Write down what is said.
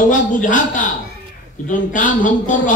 रउआ बुझाता कि जौन काम हम कर।